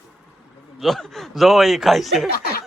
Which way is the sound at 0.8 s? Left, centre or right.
Centre.